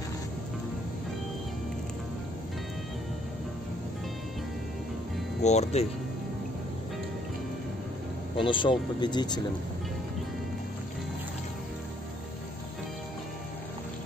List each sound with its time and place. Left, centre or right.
5.4 s speech: left
8.4 s speech: centre